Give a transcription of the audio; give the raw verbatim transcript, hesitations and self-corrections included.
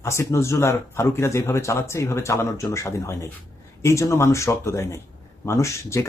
আসিফ নজরুল আর ফারুকিরা যেভাবে চালাচ্ছে, এইভাবে চালানোর জন্য স্বাধীন হয় নাই। এই জন্য মানুষ রক্ত দেয় নাই। মানুষ যে।